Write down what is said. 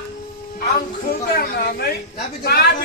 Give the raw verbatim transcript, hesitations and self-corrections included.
आंखौ गारनानै ना।